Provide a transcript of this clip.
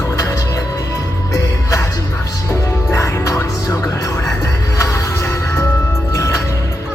피곤하지 않니? 매일 빠짐없이 나의 머릿속을 돌아다니고 있잖아. 미안해.